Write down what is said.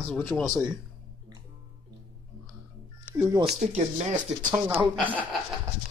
What you want to say? You want to stick your nasty tongue out?